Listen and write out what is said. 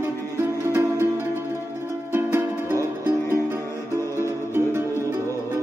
(no speech)